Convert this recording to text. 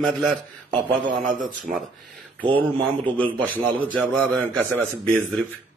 Bilmədilər, apardı, analizə çıxmadı. Toğrul Mahmudov özbaşınalığı Cəbrayıl rayon qəsəbəsi bezdirib.